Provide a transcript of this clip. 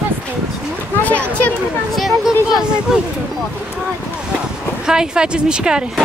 Hai, faceți mișcare!